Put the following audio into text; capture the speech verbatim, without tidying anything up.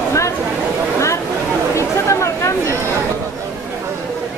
Marc, Marc, fixa't amb el canvi.